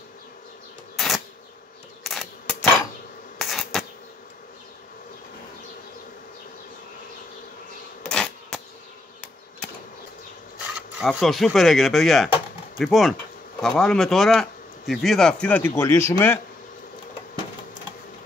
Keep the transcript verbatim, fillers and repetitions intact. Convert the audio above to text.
Αυτό σούπερ έγινε, παιδιά. Λοιπόν, θα βάλουμε τώρα τη βίδα αυτή, θα την κολλήσουμε.